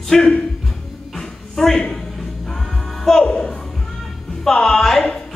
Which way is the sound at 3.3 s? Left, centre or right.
Left.